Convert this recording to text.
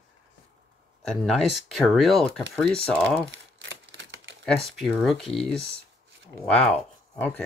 A nice Kirill Kaprizov. SP Rookies. Wow. Okay.